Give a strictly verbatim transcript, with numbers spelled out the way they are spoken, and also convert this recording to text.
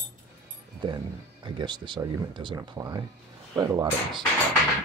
then I guess this argument doesn't apply. But a lot of us have gotten